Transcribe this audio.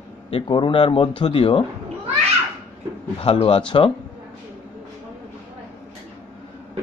এ করোনার মধ্য দিয়েও ভালো আছো।